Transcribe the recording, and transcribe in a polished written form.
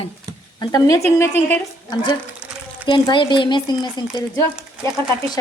અને તમે matching matching કર્યું. આમ જો, તેન ભાઈએ બે મેચિંગ મેચિંગ કર્યું. જો, એક હરખા ટી.